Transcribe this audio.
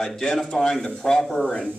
Identifying the proper and